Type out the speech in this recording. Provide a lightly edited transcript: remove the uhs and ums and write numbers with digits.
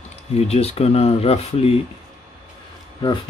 You're just gonna roughly